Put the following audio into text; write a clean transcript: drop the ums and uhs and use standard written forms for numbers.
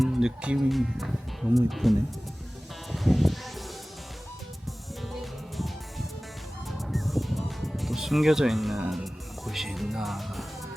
느낌이 너무 이쁘네. 또 숨겨져 있는 곳이 있나.